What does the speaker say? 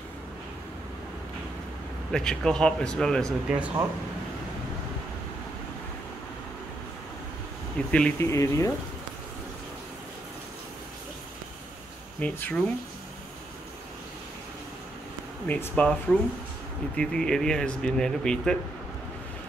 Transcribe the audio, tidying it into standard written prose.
Electrical hob as well as a gas hob. Utility area. Maid's room. Maid's bathroom. Utility area has been renovated.